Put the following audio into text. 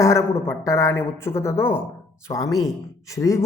పట్టరాని ఉత్సుకతతో, స్వామి, శ్రీ